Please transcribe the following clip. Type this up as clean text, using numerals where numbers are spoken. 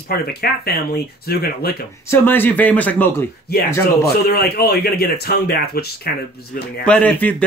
part of a cat family, so they're going to lick him. So it reminds you very much like Mowgli. Yeah, so they're like, oh, you're going to get a tongue bath, which kind of is really nasty. But if you